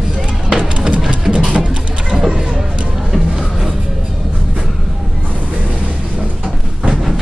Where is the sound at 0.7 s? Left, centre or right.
Right.